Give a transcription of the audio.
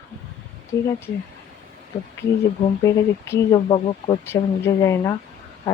ঠিক আছে? তো কী যে ঘুম পেয়ে গেছে, কী যে বকবক করছে আমি নিজে জানি না। আর।